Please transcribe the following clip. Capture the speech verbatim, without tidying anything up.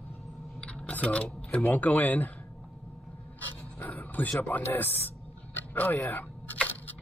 So it won't go in. Uh, push up on this. Oh yeah.